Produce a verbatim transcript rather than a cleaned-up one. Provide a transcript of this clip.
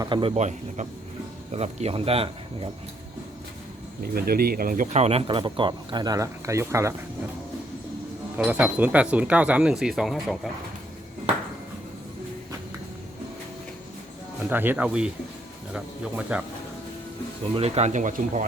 กันบ่อยๆนะครับ สำหรับเกียร์ Honda นะครับ นี่เวนจูรี่กำลังยกเข้านะกำลังประกอบใกล้ได้แล้วใกล้ยกเข้าแล้วนะครับ โทรศัพท์ ศูนย์ แปด ศูนย์ เก้า สาม หนึ่ง สี่ สอง ห้า สอง ครับ Honda เอช อาร์ วี นะครับยกมาจาก ศูนย์บริการจังหวัดชุมพร